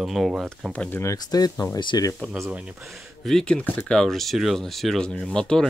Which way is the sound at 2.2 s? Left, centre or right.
Left.